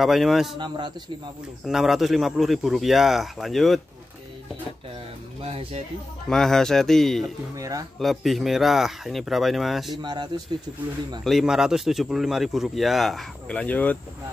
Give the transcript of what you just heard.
Berapa ini Mas? 650. Rp650.000. Lanjut. Oke, ini ada Mahaseti. Mahaseti. Lebih merah. Lebih merah. Ini berapa ini Mas? 575. Rp575.000. Oke, lanjut. Nah,